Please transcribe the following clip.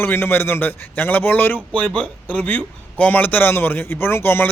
വീണ്ടും വരുന്നുണ്ട്. ഞങ്ങളെപ്പോലുള്ളവർ പോയപ്പോൾ റിവ്യൂ കോമാളിത്തരാന്ന് പറഞ്ഞു. ഇപ്പോഴും കോമാളി.